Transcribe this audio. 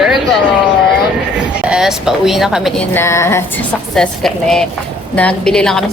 Virgo. Yes, pauwi na kami ni Nat. Success kami. Nagbili lang kami.